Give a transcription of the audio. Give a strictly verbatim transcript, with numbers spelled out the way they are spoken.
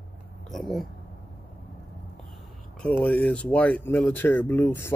Come on. Colorway is white, military blue.